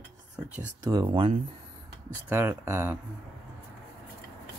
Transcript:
So just do a one, start.